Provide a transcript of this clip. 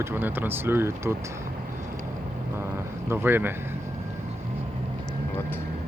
Вони транслюють тут новини. От.